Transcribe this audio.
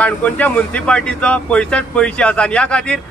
काणकोणच्या मुन्सिपाल्टीचो पयशेच पयशे आसा आनी ह्या खातीर.